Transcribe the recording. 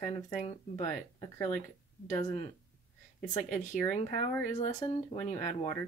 Kind of thing, but acrylic doesn't, it's like adhering power is lessened when you add water.